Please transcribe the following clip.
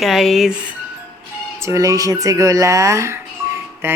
Guys, চলে এসেছে গোলা। তাই।